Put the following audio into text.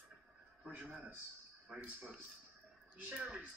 Where's your manners? Ladies first. Sherry's.